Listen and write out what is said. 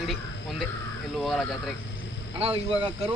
ಅಂಗಡಿ ಒಂದೇ, ಎಲ್ಲೂ ಹೋಗಲ್ಲ ಜಾತ್ರೆಗೆ. ಅಣ್ಣ, ಇವಾಗ ಕರು.